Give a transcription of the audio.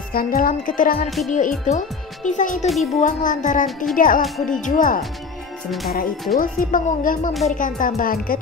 Dalam keterangan video itu, pisang itu dibuang lantaran tidak laku dijual. Sementara itu, si pengunggah memberikan tambahan.